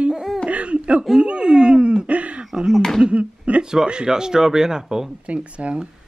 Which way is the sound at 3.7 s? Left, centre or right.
Right.